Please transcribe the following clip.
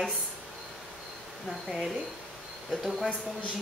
Na pele. Eu tô com a esponjinha.